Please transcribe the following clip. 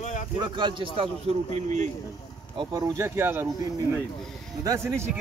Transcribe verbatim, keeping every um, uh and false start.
پوره کال چې ستاسو څه روټین وي او په روژه کې هغه روټین نه وي، نو داسې نه شي.